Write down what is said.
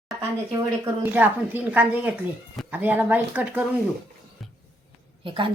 कांद्याचे वडे करून इथे आपण 3 कांदे घेतले. आता याला बारीक कट करून घेऊ. हे कांदे.